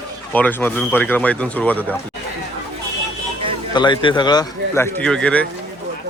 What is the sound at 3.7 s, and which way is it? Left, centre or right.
A man's voice, centre.